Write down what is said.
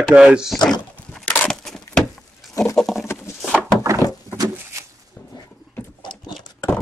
Guys.